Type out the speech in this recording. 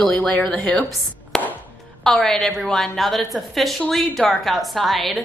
Really layer the hoops. All right, everyone, now that it's officially dark outside,